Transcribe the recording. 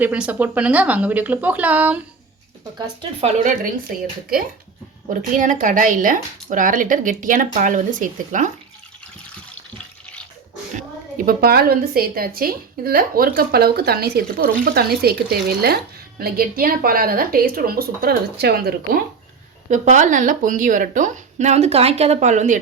பண்ணி சப்போர்ட் பண்ணுங்கள். வாங்க வீடியோக்குள்ளே போகலாம். இப்போ கஸ்டர்ட் ஃபலூடா ட்ரிங்க் செய்கிறதுக்கு ஒரு க்ளீனான கடாயில் ஒரு அரை லிட்டர் கெட்டியான பால் வந்து சேர்த்துக்கலாம். இப்போ பால் வந்து சேர்த்தாச்சு. இதில் ஒரு கப் அளவுக்கு தண்ணி சேர்த்துப்போம். ரொம்ப தண்ணி சேர்க்க தேவையில்லை. நல்லா கெட்டியான பாலாக இருந்தால் தான் டேஸ்ட்டும் ரொம்ப சூப்பராக ரிச்சாக வந்துருக்கும். இப்போ பால் நல்லா பொங்கி வரட்டும். நான் வந்து காய்க்காத பால் வந்து.